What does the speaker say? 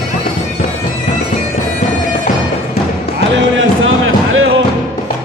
عليهم يا سامح، عليهم.